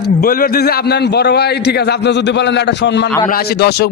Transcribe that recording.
বলবে দিছে আপনার বড় ভাই, ঠিক আছে, আপনি যদি বলেন একটা সম্মান আমরা আসি দর্শক।